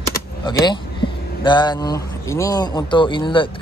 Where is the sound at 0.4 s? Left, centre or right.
Centre.